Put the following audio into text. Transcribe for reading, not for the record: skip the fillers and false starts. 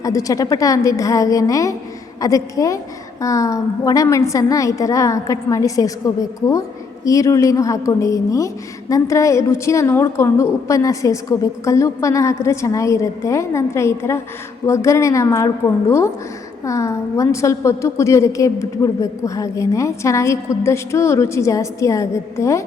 ಅದು ಚಟಪಟ ಅಂದಿದ್ದ ಹಾಗೆಯೇ ಅದಕ್ಕೆ ಒಣಮೆಣಸನ್ನು ಈ ಥರ ಕಟ್ ಮಾಡಿ ಸೇರಿಸ್ಕೋಬೇಕು. ಈರುಳ್ಳಿನೂ ಹಾಕ್ಕೊಂಡಿದ್ದೀನಿ. ನಂತರ ರುಚಿನ ನೋಡಿಕೊಂಡು ಉಪ್ಪನ್ನು ಸೇರಿಸ್ಕೋಬೇಕು. ಕಲ್ಲುಪ್ಪನ್ನು ಹಾಕಿದ್ರೆ ಚೆನ್ನಾಗಿರುತ್ತೆ. ನಂತರ ಈ ಥರ ಒಗ್ಗರಣೆನ ಮಾಡಿಕೊಂಡು ಒಂದು ಸ್ವಲ್ಪ ಹೊತ್ತು ಕುದಿಯೋದಕ್ಕೆ ಬಿಟ್ಬಿಡಬೇಕು. ಹಾಗೆಯೇ ಚೆನ್ನಾಗಿ ಕುದ್ದಷ್ಟು ರುಚಿ ಜಾಸ್ತಿ ಆಗುತ್ತೆ.